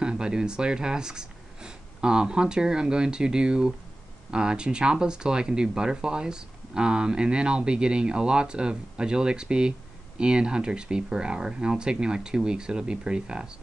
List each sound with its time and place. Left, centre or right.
0.0 s speech: centre